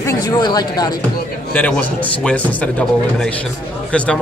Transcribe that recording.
Things you really liked about it? That it was Swiss instead of double elimination, because